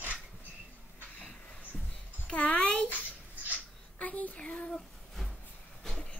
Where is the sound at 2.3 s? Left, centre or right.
Left.